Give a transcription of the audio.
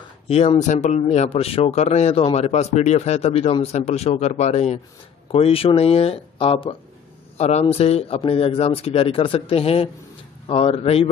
ये हम सैंपल यहाँ पर शो कर रहे हैं, तो हमारे पास PDF है तभी तो हम सैंपल शो कर पा रहे हैं। कोई इशू नहीं है, आप आराम से अपने एग्ज़ाम्स की तैयारी कर सकते हैं। और रही